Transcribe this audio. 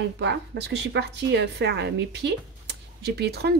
Ou pas, parce que je suis partie faire mes pieds. J'ai payé 30.